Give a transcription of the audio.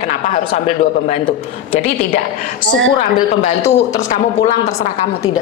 Kenapa harus ambil dua pembantu? Jadi tidak syukur ambil pembantu terus kamu pulang terserah kamu, tidak.